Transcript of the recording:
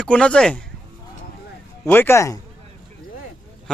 कोणाचं आहे? वय काय?